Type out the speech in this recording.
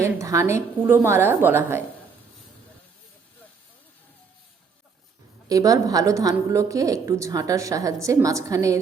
ধানে কুলো মারা বলা হয়। এবার ভালো ধানগুলোকে একটু ঝাঁটার সাহায্যে মাঝখানে।